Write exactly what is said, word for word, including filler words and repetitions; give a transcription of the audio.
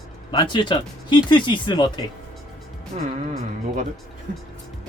만 칠천. Heat Sism attack. 음, no guard.